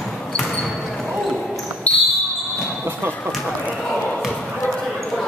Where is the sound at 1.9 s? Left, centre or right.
Left.